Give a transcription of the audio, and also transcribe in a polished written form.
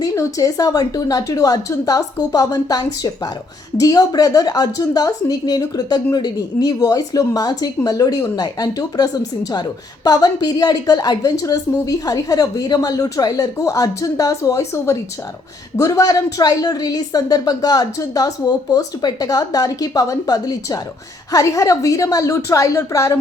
నువ్వు చేసావంటూ నటుడు అర్జున్ దాస్ కు పవన్ thanks చెప్పారు. డియర్ బ్రదర్ అర్జున్ దాస్, నీకు నేను కృతజ్ఞుడిని. నీ వాయిస్ లో మ్యాజిక్, మెలోడీ ఉన్నాయి అంటూ ప్రశంసించారు. Pawan periodical adventurous movie Harihara Veeramallu trailer కు అర్జున్ దాస్ వాయిస్ ఓవర్ ఇచ్చారు. గురువారం ట్రైలర్ రిలీజ్ సందర్భంగా అర్జున్ దాస్ ఓ పోస్ట్ పెట్టగా దానికి పవన్ బదులిచ్చారు. హరిహర వీరమల్లు ట్రైలర్.